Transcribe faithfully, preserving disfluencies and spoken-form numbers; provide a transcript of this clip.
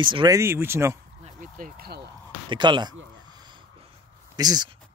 Is ready, which no? Like with the colour. The color. Yeah, yeah. This is.